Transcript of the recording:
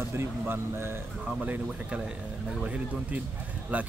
Beri baan maxaa malaynaya wixii kale naga war heli doontiin. Laakiin.